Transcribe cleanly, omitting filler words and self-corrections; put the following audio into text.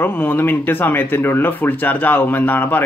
3 minute സമയത്തിന്റെ ഉള്ളിൽ full charge ആകുമെന്നാണ് പറയുന്നത്.